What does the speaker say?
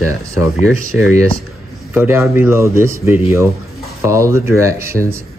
So if you're serious, go down below this video, follow the directions.